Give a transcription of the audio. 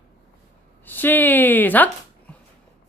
시작!